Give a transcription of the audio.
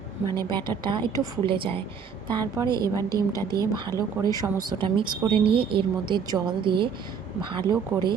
মানে ব্যাটারটা একটু ফুলে যায়। তারপরে এবার ডিমটা দিয়ে ভালো করে সমস্তটা মিক্স করে নিয়ে এর মধ্যে জল দিয়ে ভালো করে।